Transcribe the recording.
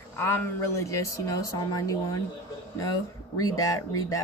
I'm religious, you know, it's on my new one. No, read that,